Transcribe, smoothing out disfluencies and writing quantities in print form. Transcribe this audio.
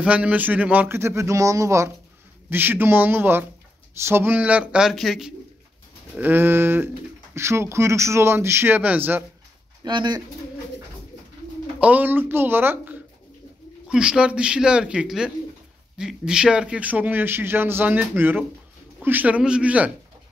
Efendime söyleyeyim arka tepe dumanlı var. Dişi dumanlı var. Sabuniler erkek. Şu kuyruksuz olan dişiye benzer. Yani ağırlıklı olarak kuşlar dişili erkekli. Dişi erkek sorunu yaşayacağını zannetmiyorum. Kuşlarımız güzel.